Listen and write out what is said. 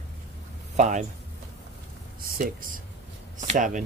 5, 6, 7.